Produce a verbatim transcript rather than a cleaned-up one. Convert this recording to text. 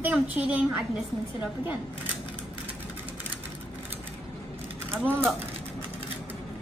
I think I'm cheating. I can just mix it up again. I won't look.